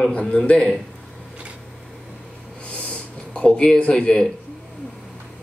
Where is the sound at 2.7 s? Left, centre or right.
Left.